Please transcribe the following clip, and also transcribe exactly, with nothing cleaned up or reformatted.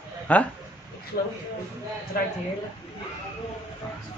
Hè? Ik geloof het wel. Het ruikt heerlijk.